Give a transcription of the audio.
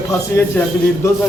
ফাঁসি হয়েছে, আমি নির্দোষ।